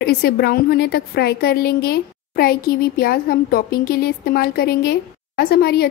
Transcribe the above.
इसे ब्राउन होने तक फ्राई कर लेंगे। फ्राई की हुई प्याज हम टॉपिंग के लिए इस्तेमाल करेंगे। प्याज हमारी।